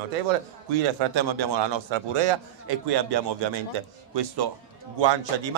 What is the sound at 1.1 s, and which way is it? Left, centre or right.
Speech, right.